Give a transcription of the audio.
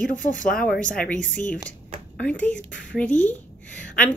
Beautiful flowers I received. Aren't they pretty? I'm